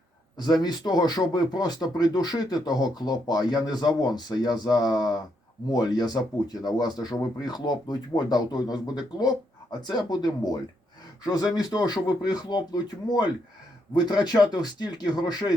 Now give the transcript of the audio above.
Замість того, щоб просто придушити того клопа, я не за Вонса, я за моль, я за Путіна. Власне, щоб прихлопнуть моль, да, той у нас буде клоп, а це буде моль. Що замість того, щоб прихлопнуть моль, витрачати стільки грошей.